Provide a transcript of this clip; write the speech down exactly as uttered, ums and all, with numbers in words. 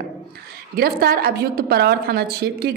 गिरफ्तार अभियुक्त परौर थाना क्षेत्र के।